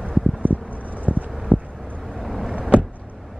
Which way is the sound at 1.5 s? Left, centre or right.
Right.